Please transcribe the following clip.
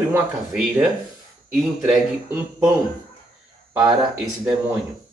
Uma caveira e entregue um pão para esse demônio.